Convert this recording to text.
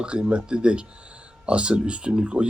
Kıymetli değil. Asıl üstünlük o.